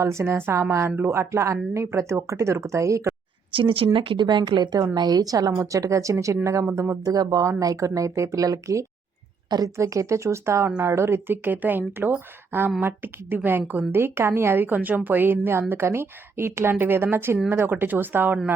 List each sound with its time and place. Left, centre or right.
0.0 s a woman's voice: right
3.8 s a woman's voice: right
6.7 s speech: right
7.0 s speech: right
7.4 s a woman's voice: right